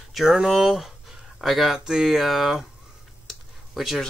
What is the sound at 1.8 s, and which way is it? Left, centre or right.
Speech, centre.